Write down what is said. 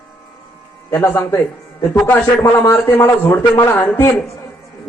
त्यांना सांगतोय, ते तुका शेठ मला मारते, मला झोडते, मला आणतील.